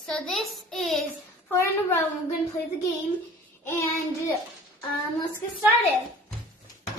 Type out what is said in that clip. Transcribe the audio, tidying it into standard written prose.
So this is 4 in a row. We're going to play the game, and let's get started.